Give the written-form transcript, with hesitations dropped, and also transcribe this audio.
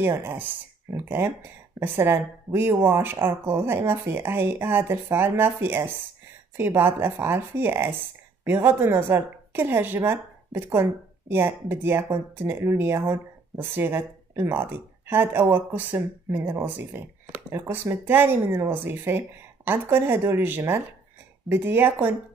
فيهم s. Okay، مثلا we wash our clothes، هي ما في، هي هذا الفعل ما في s. في بعض الأفعال فيها s. بغض النظر، كل هالجمل بدي إياكم تنقلوا لي إياهم لصيغة الماضي. هذا أول قسم من الوظيفة. القسم الثاني من الوظيفة، عندكم هدول الجمل، بدي إياكم.